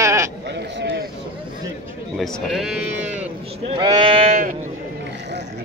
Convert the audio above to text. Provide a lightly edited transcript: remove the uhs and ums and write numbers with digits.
الله يسخر.